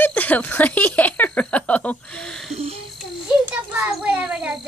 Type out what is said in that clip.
At the funny arrow. Shoot the bug, whatever.